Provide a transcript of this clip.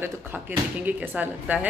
तो खा के देखेंगे कैसा लगता है।